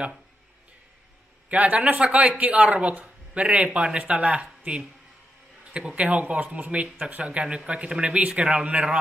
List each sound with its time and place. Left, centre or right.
1.5 s speech: right
5.7 s a man's voice: right